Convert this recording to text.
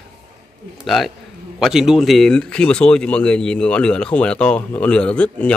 Đấy, quá trình đun thì khi mà sôi thì mọi người nhìn ngọn lửa nó không phải là to, ngọn lửa nó rất nhỏ.